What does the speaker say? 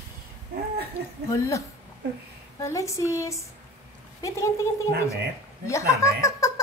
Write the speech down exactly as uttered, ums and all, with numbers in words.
Hala. Alexis. Tingin, tingin, tingin. Namit? Yeah. Namit?